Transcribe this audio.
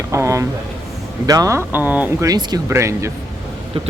Да, українських брендів. Тобто